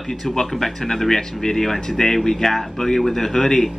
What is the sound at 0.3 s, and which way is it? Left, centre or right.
A man's voice, centre.